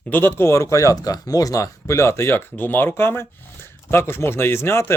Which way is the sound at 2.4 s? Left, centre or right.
Left.